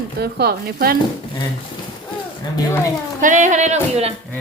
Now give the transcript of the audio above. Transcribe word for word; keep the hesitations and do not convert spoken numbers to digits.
ตัวขอบนี่เพิ่น เอ้ย น้ำบิวนี่ เพิ่นได้เพิ่นได้น้องวิวนะ